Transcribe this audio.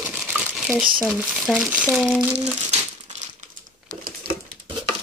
Here's some fencing.